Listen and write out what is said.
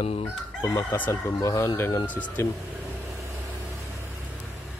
Pemangkasan pembuahan dengan sistem.